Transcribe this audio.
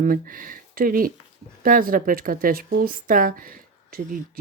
Czyli ta zdrapeczka też pusta, czyli.